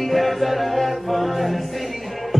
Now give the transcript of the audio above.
Girls that I have fun in the city.